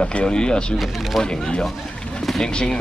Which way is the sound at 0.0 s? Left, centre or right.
Left.